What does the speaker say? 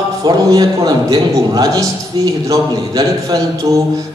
Formuje kolem gangu mladistvých drobných delikventů.